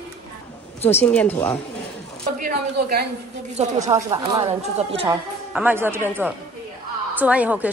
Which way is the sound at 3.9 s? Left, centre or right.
Centre.